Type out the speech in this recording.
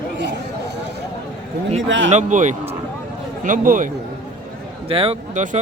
90 90। যাই হোক দর্শক।